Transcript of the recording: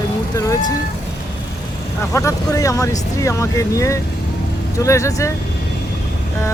এই মুহূর্তে রয়েছি। হঠাৎ করেই আমার স্ত্রী আমাকে নিয়ে চলে এসেছে।